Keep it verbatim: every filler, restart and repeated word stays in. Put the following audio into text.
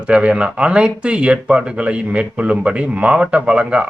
தேவையான அனைத்து ஏற்பாடுகளையும் மேற்கொள்ளும்படி மாவட்ட வழங்க.